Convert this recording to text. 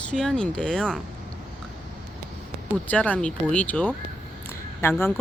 수연인데요. 웃자람이 보이죠? 난간.